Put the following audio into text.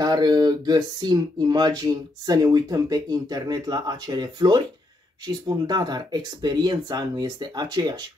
Dar găsim imagini să ne uităm pe internet la acele flori și spun: da, dar experiența nu este aceeași.